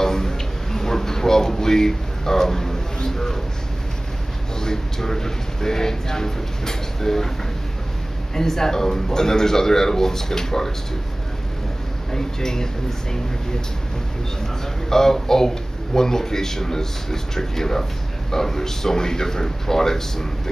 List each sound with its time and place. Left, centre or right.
0.0 s a sound: centre
4.6 s a man's voice: centre
8.4 s a man's voice: centre
12.1 s speech: centre
14.9 s a man's voice: centre